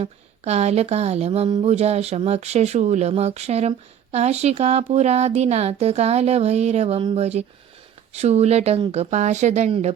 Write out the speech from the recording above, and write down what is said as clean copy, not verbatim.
कालकालमम्बुजाशमक्षशूलमक्षरं काशिकापुरादिनाथ कालभैरवं भजे. शूलटङ्कपाशदण्ड.